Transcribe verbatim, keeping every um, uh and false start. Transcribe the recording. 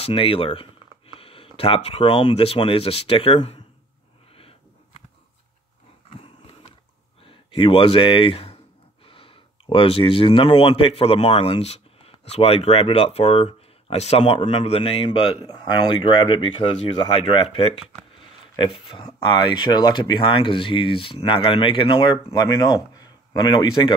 Naylor. Topps Chrome. This one is a sticker. He was a, was he's the number one pick for the Marlins. That's why I grabbed it up for. I somewhat remember the name, but I only grabbed it because he was a high draft pick. If I should have left it behind because he's not gonna make it nowhere, let me know. Let me know what you think of it.